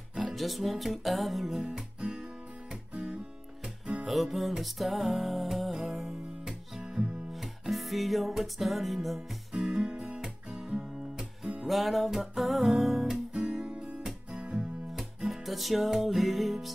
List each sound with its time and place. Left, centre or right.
0.1 s music: centre
1.7 s music: centre
4.0 s music: centre
6.8 s music: centre
7.3 s music: centre
9.5 s music: centre
11.6 s music: centre
13.3 s guitar: right
14.3 s music: right
15.2 s music: centre